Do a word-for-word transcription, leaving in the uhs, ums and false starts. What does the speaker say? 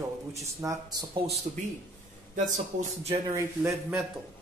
Which is not supposed to be. That's supposed to generate lead metal.